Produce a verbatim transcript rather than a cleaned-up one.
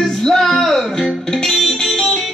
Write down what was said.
Love.